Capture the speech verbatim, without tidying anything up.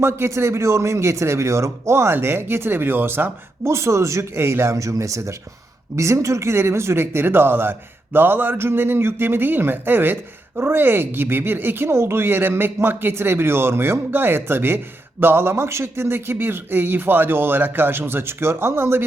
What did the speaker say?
Getirebiliyor muyum? Getirebiliyorum. O halde getirebiliyorsam bu sözcük eylem cümlesidir. Bizim türkülerimiz yürekleri dağlar. Dağlar cümlenin yüklemi değil mi? Evet. R gibi bir ekin olduğu yere mekmak getirebiliyor muyum? Gayet tabii. Dağlamak şeklindeki bir e, ifade olarak karşımıza çıkıyor. Anlamda bir